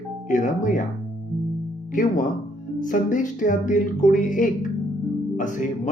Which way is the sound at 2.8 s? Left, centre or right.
Left.